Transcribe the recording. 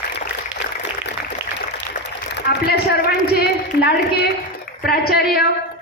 आपल्या सर्वांचे लाडके प्राचार्य.